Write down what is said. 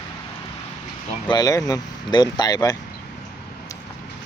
ปล่อยเลยนั่นเดินไต่ไป